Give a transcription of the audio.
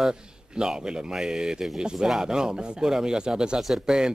No, quello ormai è superata, no? Ancora mica stiamo a pensare al serpente.